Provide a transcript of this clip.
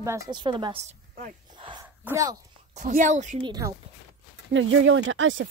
Best. It's for the best. All right. Yell. Yell if you need help. No, you're yelling to us if.